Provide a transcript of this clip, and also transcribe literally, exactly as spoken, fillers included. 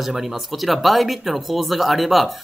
始まります。こちら、 Bybit の口座があれば、